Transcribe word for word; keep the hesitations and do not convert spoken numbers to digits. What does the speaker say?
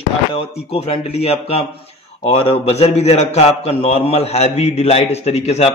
Start है और eco friendly है आपका, और बजर भी दे रखा है आपका, normal heavy delight इस तरीके से आप।